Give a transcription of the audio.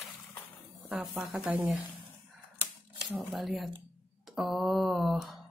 Apa katanya? Coba lihat. Oh.